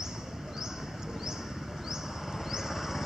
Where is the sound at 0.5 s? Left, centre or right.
Centre.